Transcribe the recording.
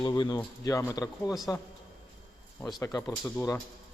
Половину діаметра колеса. Ось така процедура.